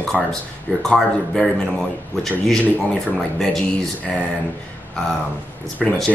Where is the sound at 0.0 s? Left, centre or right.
Centre.